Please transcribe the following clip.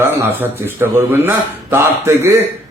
আসার চেষ্টা করবেন না। তার থেকে।